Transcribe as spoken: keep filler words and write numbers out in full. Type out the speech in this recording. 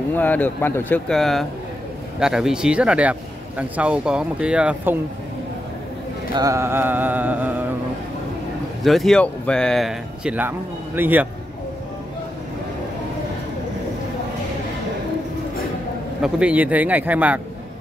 Cũng được ban tổ chức đặt ở vị trí rất là đẹp. Đằng sau có một cái phông à, giới thiệu về triển lãm Linh Hiệp. Và quý vị nhìn thấy ngày khai mạc.